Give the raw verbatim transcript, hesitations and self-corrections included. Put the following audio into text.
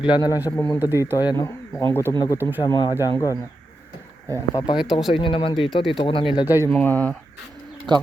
Bigla na lang siya pumunta dito. Ayan, no. Mukhang gutom na gutom siya, mga kajanggo, no? Ayan, papakita ko sa inyo naman dito. Dito ko na nilagay yung mga.